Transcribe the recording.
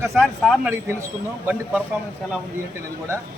ఒకసారి సార్ని అడిగి తెలుసుకుందాం బండి పర్ఫార్మెన్స్ ఎలా ఉంది ఏంటి అనేది కూడా.